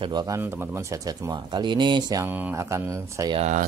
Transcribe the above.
Saya doakan teman-teman sehat-sehat semua. Kali ini yang akan saya